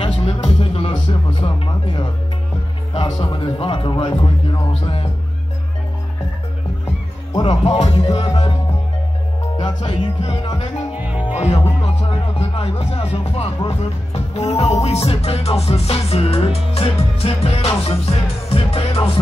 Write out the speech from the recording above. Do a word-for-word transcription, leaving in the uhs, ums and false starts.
Actually, let me take a little sip of something. I need to have some of this vodka right quick, you know what I'm saying? What up, Paul? You good, baby? Did I tell you, you good now, nigga? Oh, yeah, we gonna turn up tonight. Let's have some fun, Brooklyn. You know we sipping on some scissor, sip, sipping on some sip, sipping on some.